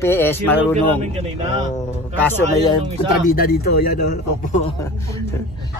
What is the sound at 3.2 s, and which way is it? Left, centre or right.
Speech, left.